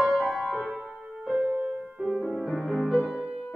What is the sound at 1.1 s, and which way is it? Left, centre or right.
Music, centre.